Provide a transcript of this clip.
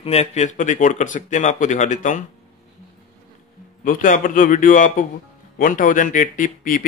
कितने FPS पर record कर सकते हैं, मैं आपको दिखा देता हूँ। दोस्तों यहाँ पर जो वीडियो आप 1080p पे।